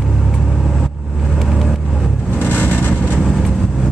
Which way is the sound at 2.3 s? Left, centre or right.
Left.